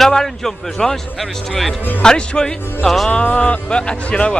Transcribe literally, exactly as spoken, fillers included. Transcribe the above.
No Aaron jumpers, right? Harris Tweed. Harris Tweed. Ah, but actually, you know what?